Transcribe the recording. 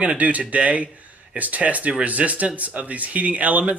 We're going to do today is test the resistance of these heating elements.